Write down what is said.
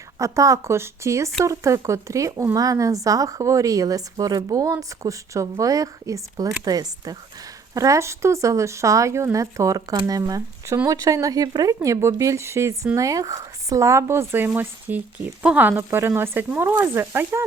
А також ті сорти, котрі у мене захворіли з флорибунд, з кущових і з плетистих. Решту залишаю неторканими. Чому чайно-гібридні? Бо більшість з них слабо зимостійкі. Погано переносять морози, а я